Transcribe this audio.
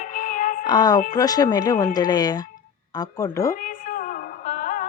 ಆ ಕ್ರೋಶೆ ಮೇಲೆ ಒಂದೆಳೆ ಹಾಕ್ಕೊಂಡು.